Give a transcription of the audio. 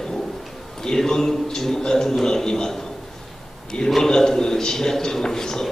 일본, 중국 같은 문화가 많고 일본 같은 경우는 집약적으로 해서.